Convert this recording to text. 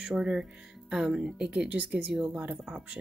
Shorter. It just gives you a lot of options.